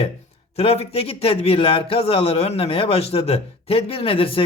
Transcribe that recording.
Trafikteki tedbirler kazaları önlemeye başladı. Tedbir nedir?